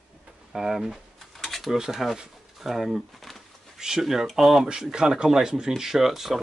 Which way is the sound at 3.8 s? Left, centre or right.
Centre.